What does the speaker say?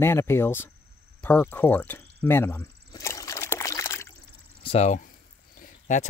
Banana peels per quart minimum. So that's